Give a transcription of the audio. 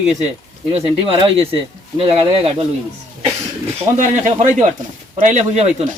গেছে, ইনো সেন্টি মারা হয়ে গেছে, ইনো জায়গা জায়গায় গার্ডওয়াল হয়ে গেছে। তখন তো আর ইনো কেউ করাইতে পারতো না, করাইলে পয়সা পাইতো না।